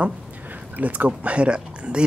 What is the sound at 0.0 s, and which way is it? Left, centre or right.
Speech, right.